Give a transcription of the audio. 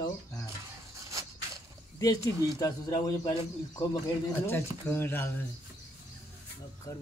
हाँ। देसी बीज था सुसरा, वो जो पहले खूब बखेर दे। अच्छा, डाल।